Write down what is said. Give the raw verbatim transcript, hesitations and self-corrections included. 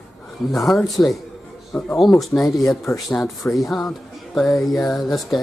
Largely, almost ninety-eight percent freehand by uh, this guy.